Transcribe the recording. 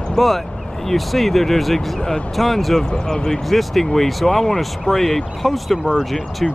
But you see that there's tons of existing weeds, so I want to spray a postemergent to